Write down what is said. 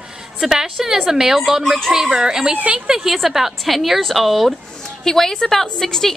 Sebastian is a male golden retriever, and we think that he is about 10 years old. He weighs about 60